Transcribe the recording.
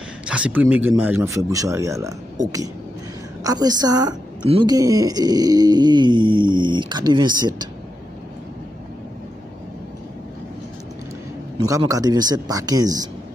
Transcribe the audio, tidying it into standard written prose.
Sa se premye grenn maryaj m ap fè pou sware a la. Ok. Apre sa, nou genyen 87. Nou ka pran 87 pa 15.